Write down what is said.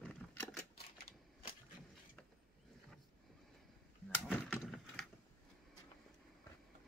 No.